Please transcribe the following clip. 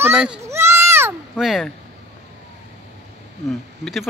Eyes. Where? Beautiful.